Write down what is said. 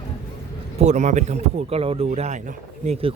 พูดออกมาเป็นคำพูดก็เราดูได้เนาะนี่คือ